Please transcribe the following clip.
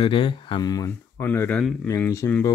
오늘의 한문, 오늘은 명심보.